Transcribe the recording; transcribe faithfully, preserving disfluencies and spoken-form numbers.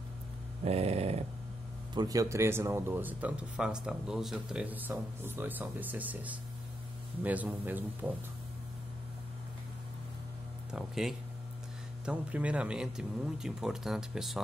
É, por que o treze não o doze? Tanto faz, tá? O doze e o treze são, os dois são V C Cs. Mesmo, mesmo ponto. Tá ok? Então, primeiramente, muito importante, pessoal,